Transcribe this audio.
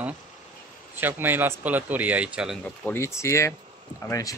Și acum e la spălătorie aici lângă poliție. Avem și